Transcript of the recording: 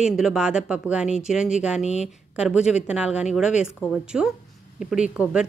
ఇందులో బాదం పప్పు కానీ, చిరంజి కానీ, కర్బూజా విత్తనాలు కానీ కూడా వేసుకోవచ్చు. ఇప్పుడు ఈ కొబ్బరి